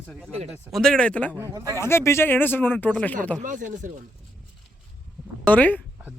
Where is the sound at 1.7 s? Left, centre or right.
Left.